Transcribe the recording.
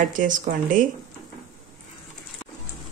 Add చేసుకోండి.